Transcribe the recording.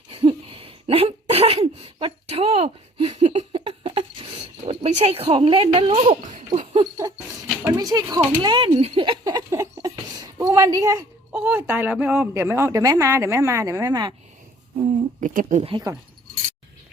น้ำตาลปะโท มันไม่ใช่ของเล่นนะลูก มันไม่ใช่ของเล่น ดูมันดิคะโอ้ยตายแล้วแม่อ้อมเดี๋ยวแม่อ้อมเดี๋ยวแม่มาเดี๋ยวแม่มาเดี๋ยวแม่มา เดี๋ยวเก็บอึให้ก่อน